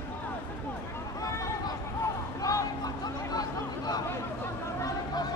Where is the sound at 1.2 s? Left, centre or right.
Left.